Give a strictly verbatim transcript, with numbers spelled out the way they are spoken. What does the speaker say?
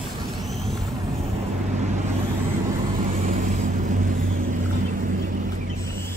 (no speech)